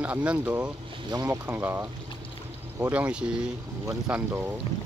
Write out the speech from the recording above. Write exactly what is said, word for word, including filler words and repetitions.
안면도 영목항과 보령시 원산도.